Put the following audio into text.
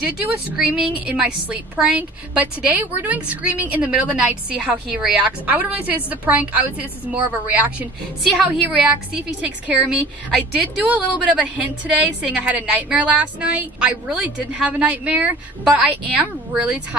Did do a screaming in my sleep prank, but today we're doing screaming in the middle of the night to see how he reacts. I wouldn't really say this is a prank. I would say this is more of a reaction. See how he reacts, see if he takes care of me. I did do a little bit of a hint today saying I had a nightmare last night. I really didn't have a nightmare, but I am really tired.